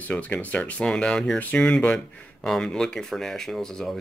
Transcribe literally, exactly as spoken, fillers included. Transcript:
So it's gonna start slowing down here soon, but um, looking for nationals is always